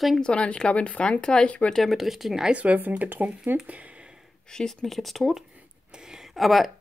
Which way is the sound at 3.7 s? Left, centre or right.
Right.